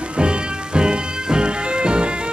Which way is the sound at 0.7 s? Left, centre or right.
Right.